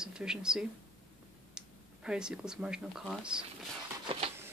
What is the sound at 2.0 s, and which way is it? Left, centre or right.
Speech, centre.